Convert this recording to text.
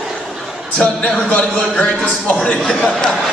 Doesn't everybody look great this morning?